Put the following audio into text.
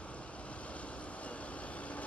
(no speech)